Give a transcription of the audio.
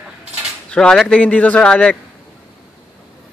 Sir Alec, tingin dito, Sir Alec.